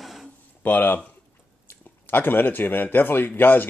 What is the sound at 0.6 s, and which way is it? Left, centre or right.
Speech, left.